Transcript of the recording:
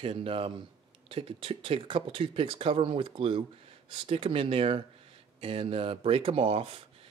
Can take a couple toothpicks, cover them with glue, stick them in there, and break them off.